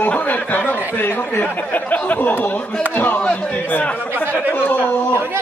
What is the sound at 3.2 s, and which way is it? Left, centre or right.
Speech, left.